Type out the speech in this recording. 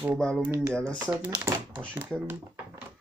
Próbálom mindjárt leszedni, ha sikerül.